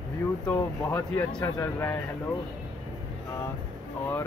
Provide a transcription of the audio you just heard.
View तो बहुत ही अच्छा चल रहा है। हेलो। और।